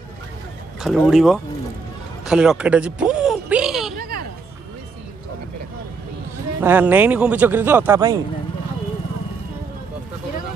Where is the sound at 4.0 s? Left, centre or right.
Right.